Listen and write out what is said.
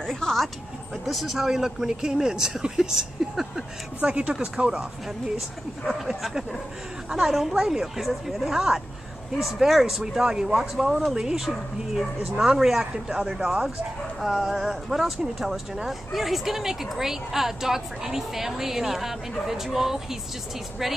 Very hot, but this is how he looked when he came in. So it's like he took his coat off, and he's gonna, and I don't blame you because it's really hot. He's a very sweet dog. He walks well on a leash. He is non-reactive to other dogs. What else can you tell us, Jeanette? You know, he's going to make a great dog for any family, any individual. He's ready.